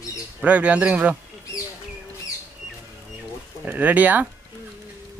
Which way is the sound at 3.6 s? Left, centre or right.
Right.